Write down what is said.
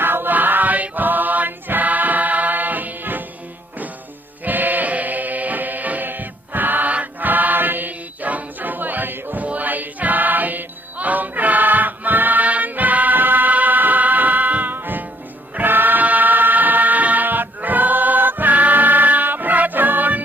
วายพรชัย เทพไทยจงช่วยอวยชัย องค์พระมารดา ราชโลกาพระชน